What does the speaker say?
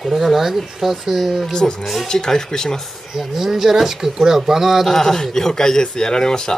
これがライフプラス。そうですね、1回復します。いや、忍者らしくこれは場のアードを取りに行こう。了解です。やられました。